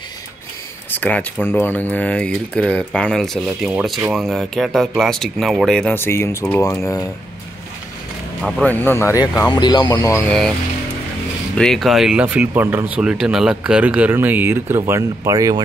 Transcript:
Scratch பண்ணுவானுங்க, இருக்கிற panels எல்லாத்தையும் உடச்சிருவாங்க. கேட்டால் பிளாஸ்டிக்னால் உடைய தான் செய்யும்னு சொல்லுவாங்க. அப்புறம் இன்னும் நிறைய காமெடிலாம் பண்ணுவாங்க. பிரேக் ஆயிலெலாம் ஃபில் பண்ணுறேன்னு சொல்லிட்டு நல்லா கரு கருன்னு இருக்கிற பழைய.